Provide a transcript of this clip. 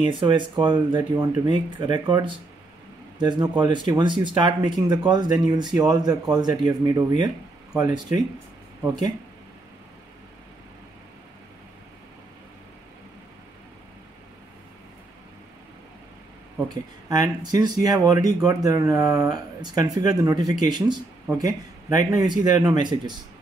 SOS call that you want to make, records, there's no call history. Once you start making the calls, then you will see all the calls that you have made over here, call history. Okay. Okay, and since you have already got the it's configured the notifications, okay, right now you see there are no messages.